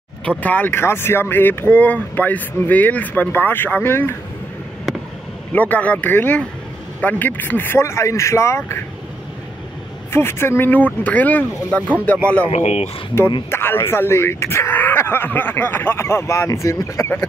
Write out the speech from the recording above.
Total krass hier am Ebro, beißt ein Wels beim Barschangeln. Lockerer Drill. Dann gibt es einen Volleinschlag. 15 Minuten Drill und dann kommt der Waller hoch. Total zerlegt. Wahnsinn.